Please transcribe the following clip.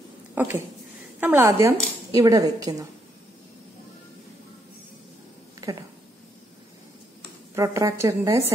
Okay, നമ്മൾ ആദ്യം ഇവിടെ വെക്കുന്നു കേട്ടോ. പ്രൊട്രാക്ടറിന്റെ.